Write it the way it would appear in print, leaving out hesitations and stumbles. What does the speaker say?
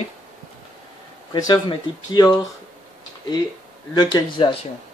Après ça, vous mettez PR et localisation.